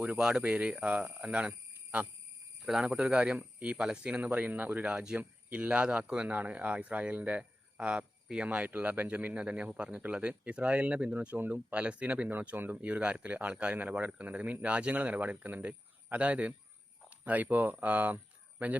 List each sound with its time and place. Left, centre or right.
0.2 s speech: centre